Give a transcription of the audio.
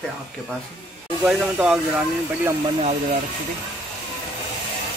आपके पास। तो गाइस हमें तो आग जलानी नहीं पड़ी, अंबर ने आग जला रखी थी।